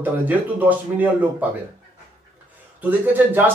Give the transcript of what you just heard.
পারেন, যেহেতু 10 মিলিয়ন লোক পাবে। তো দেখেছেন জাস্ট।